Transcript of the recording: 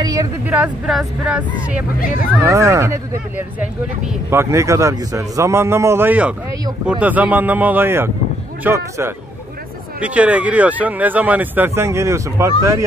Yerde biraz biraz biraz şey yapabiliriz. Ondan sonra gene tutabiliriz. Yani böyle bir Bak ne kadar güzel. Zamanlama olayı yok. Yok. Burada zamanlama olayı yok. Çok güzel. Burası sonra Bir kere giriyorsun, ne zaman istersen geliyorsun. Parkta her